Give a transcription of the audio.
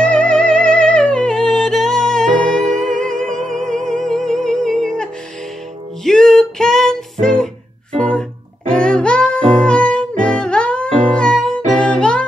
You can see forever and ever and ever.